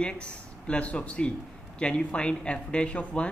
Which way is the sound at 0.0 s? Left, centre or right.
Centre.